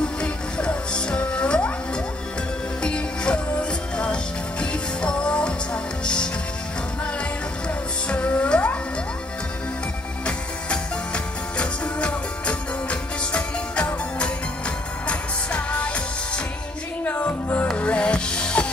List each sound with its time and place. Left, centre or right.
0.0 s music: centre
2.8 s music: centre
8.1 s music: centre
11.5 s music: centre
17.0 s music: centre